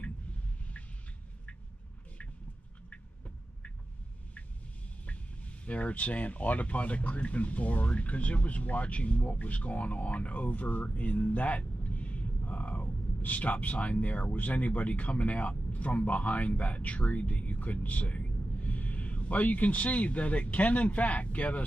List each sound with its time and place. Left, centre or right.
5.0 s speech: left